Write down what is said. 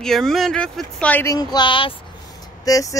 Your moonroof with sliding glass. This